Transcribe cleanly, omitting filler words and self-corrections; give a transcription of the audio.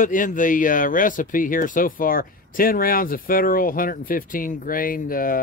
In the recipe here so far, 10 rounds of Federal 115 grain